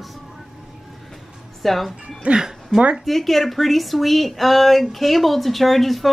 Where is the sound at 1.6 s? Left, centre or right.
Centre.